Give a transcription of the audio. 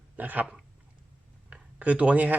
นะครับ คือตัวนี้ฮะ